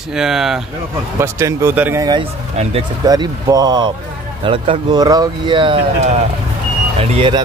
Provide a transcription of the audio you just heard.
Bus stand पे उतर गए गाइस। एंड देख सकते हो, अरे बाप लड़का गोरा हो गया। एंड ये रहा।